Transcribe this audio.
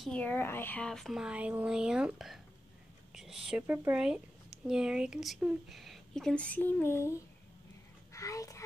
Here I have my lamp, just super bright. Yeah, you can see me. You can see me. Hi.